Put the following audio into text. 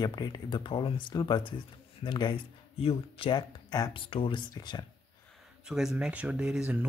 Update. If the problem still persists, then guys, you check App Store restriction. So guys, make sure there is no